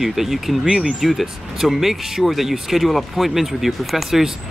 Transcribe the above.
You that you can really do this. So make sure that you schedule appointments with your professors.